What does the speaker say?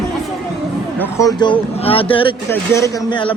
Don't call Joe, Derek, Derek ang may alam.